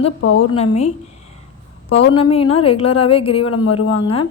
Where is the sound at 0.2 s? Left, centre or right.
Left.